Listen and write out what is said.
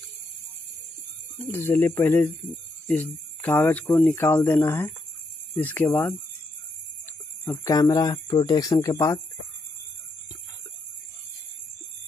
तो चलिए पहले इस कागज़ को निकाल देना है। इसके बाद अब कैमरा प्रोटेक्शन के बाद।